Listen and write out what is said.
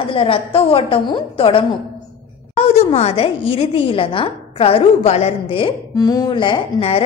அதில் ரத்த ஓட்டமும் தொடங்கும். 6வது மாத இறுதியில தான் கரு வளர்ந்து மூளை,